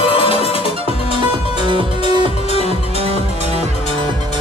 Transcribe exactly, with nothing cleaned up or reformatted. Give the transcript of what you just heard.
(no speech)